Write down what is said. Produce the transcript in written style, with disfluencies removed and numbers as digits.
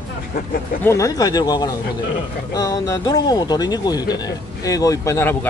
もう何書いてるかわからん、ほんで。泥棒も取りにくい言うてね、英語いっぱい並ぶから。